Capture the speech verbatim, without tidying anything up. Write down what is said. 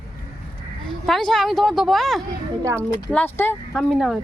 তানিশা, আমি তোমার দেবো, হ্যাঁ। এটা আমি লাস্টে। আমি না।